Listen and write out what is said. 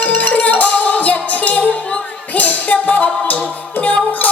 พระองค์อย่าคิดผิดระบบน้องขอ